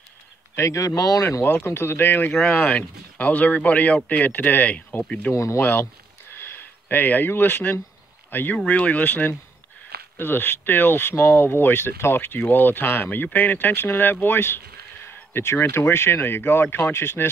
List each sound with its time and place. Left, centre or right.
0.6 s speech: left
1.4 s speech: left
2.5 s speech: left
5.3 s speech: left
6.9 s speech: left
8.6 s speech: left